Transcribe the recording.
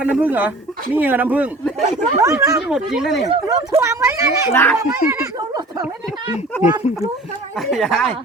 น้ำผึ้งเหรอ นี่เหรอน้ำผึ้ง กินไม่หมดจริงนะเนี่ย ลุงถ่วงไว้นั่นแหละ ถ่วงไว้นั่นแหละ ลุงถ่วงไว้นั่นแหละ ยาย